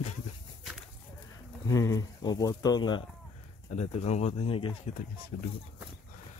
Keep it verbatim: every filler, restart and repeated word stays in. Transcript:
Nih, mau foto nggak? Ada tukang fotonya guys, kita guys berdua.